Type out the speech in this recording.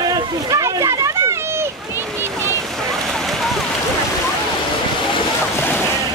Vai, Giada, vai!